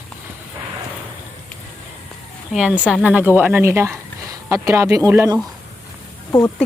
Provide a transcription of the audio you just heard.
Ayan, sana nagawa na nila. At grabing ulan oh. Putik.